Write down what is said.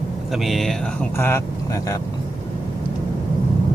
ก็มีห้องพักนะครับ